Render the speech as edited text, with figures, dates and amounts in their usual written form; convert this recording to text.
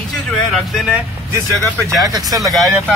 नीचे जो है रख देना है, जिस जगह पे जैक अक्सर लगाया जाता है।